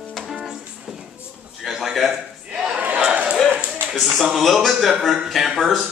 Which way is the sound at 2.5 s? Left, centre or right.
Right.